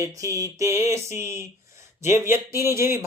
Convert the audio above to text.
થી તેસી. જે વ્યક્તિની જેવી.